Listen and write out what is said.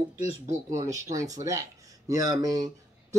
This book on the strength of that. You know what I mean?